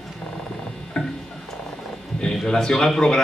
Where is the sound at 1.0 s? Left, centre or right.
Left.